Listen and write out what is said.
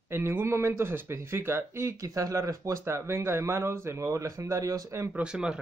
En ningún momento se especifica y quizás la respuesta venga de manos de nuevos legendarios en próximas.